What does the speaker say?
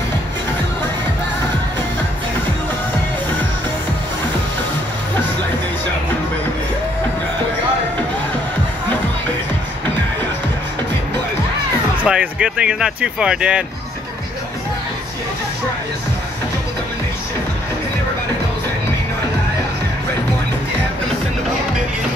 It's like deja vu, baby. It's like it's a good thing it's not too far, Dad.